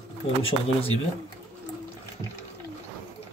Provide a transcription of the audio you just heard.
Görmüş olduğunuz gibi.